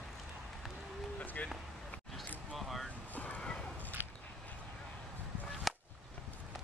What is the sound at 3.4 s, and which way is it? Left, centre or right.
Whip, centre.